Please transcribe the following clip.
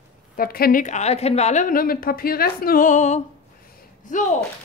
Das kennen wir alle, ne, mit Papierresten. Oh. So.